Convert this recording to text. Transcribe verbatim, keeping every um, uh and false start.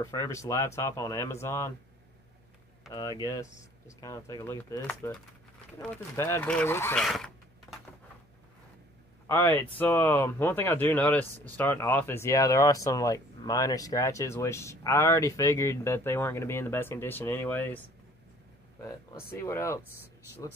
Refurbished laptop on Amazon. Uh, I guess just kind of take a look at this, but you know what this bad boy looks like. Alright, so um, one thing I do notice starting off is, yeah, there are some like minor scratches, which I already figured that they weren't going to be in the best condition anyways. But let's see what else. It looks